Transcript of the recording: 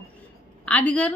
आदिगर.